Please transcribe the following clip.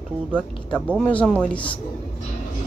Tudo aqui, tá bom, meus amores?